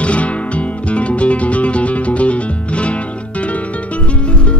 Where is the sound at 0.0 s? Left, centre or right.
Left.